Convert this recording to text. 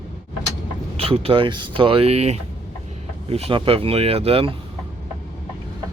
Tutaj stoi już na pewno jeden.